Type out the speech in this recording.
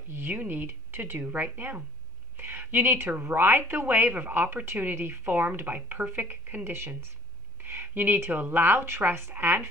you need to do right now. You need to ride the wave of opportunity formed by perfect conditions. You need to allow trust and